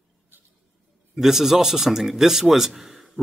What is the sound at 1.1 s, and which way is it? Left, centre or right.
Speech, centre.